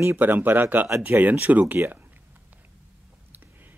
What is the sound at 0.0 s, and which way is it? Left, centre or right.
Speech, right.